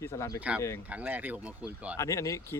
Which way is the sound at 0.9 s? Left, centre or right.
Centre.